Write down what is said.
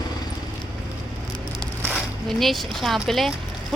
കുഞ്ഞ് ഷാപ്പിലെ.